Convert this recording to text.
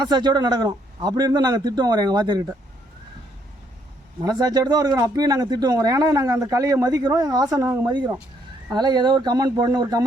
மனசாட்சியோடு நடக்கிறோம். அப்படி இருந்தால் நாங்கள் திட்டுவோம் வரோம். எங்கள் வாத்தியார்கிட்ட மனசாட்சியோடு தான் இருக்கிறோம். அப்பயும் நாங்கள் திட்டுவோம் வரோம். ஏன்னா நாங்கள் அந்த கலையை மதிக்கிறோம், எங்கள் ஆசை நாங்கள் மதிக்கிறோம். அதனால் ஏதோ ஒரு கமெண்ட் போடணும், ஒரு கமெண்ட்.